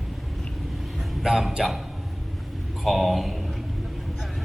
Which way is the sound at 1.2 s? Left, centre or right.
Centre.